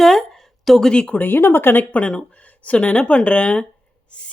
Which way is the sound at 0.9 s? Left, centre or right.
Left.